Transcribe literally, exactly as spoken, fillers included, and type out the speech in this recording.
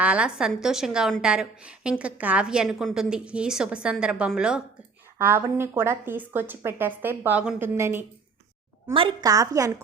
చాలా సంతోషంగా ఉంటారు. ఇంకా కావ్య అనుకుంటుంది, ఈ శుభ సందర్భంలో ఆవిడ్ని కూడా తీసుకొచ్చి పెట్టేస్తే బాగుంటుందని. మరి కావ్య అనుకు.